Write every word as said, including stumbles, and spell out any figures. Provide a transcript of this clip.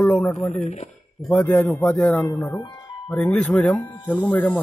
స్కూల్లో ఉన్నటువంటి ఉపాధ్యాయుని ఉపాధ్యాయురాలు ఉన్నారు. మరి English medium, Telugu medium.